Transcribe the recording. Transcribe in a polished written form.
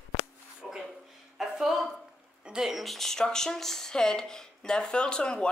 Okay, I filled, the instructions said that fill some water.